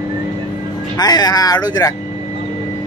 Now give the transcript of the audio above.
હા હા, આડું જ રાખ.